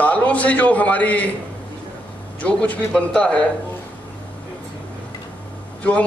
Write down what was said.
दालों से जो हमारी जो कुछ भी बनता है, जो हम।